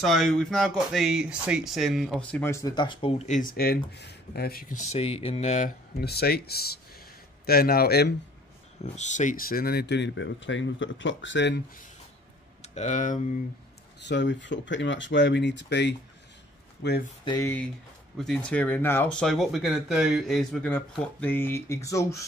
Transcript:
So we've now got the seats in. Obviously most of the dashboard is in. If you can see in the seats, they're now in. Seats in, and they do need a bit of a clean. We've got the clocks in. So we've sort of pretty much where we need to be with the interior now. So what we're going to do is we're going to put the exhaust.